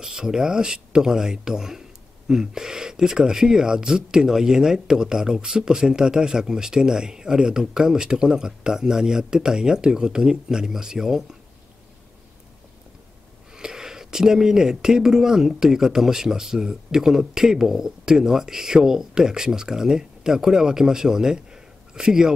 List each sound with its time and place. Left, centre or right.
0.0 s speech: centre
13.5 s speech: centre